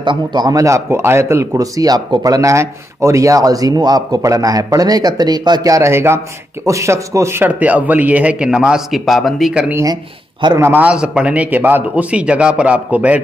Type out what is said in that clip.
हूँ। तो अमल आपको आयतुल कुर्सी आपको पढ़ना है और या अज़ीमू आपको पढ़ना है। पढ़ने का तरीक़ा क्या रहेगा कि उस शख्स को शर्त अव्वल ये है कि नमाज की पाबंदी करनी है। हर नमाज पढ़ने के बाद उसी जगह पर आपको बैठ।